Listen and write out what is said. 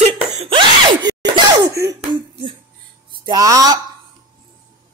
Stop.